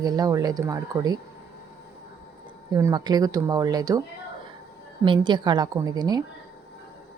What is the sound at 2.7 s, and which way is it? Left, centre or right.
Speech, centre.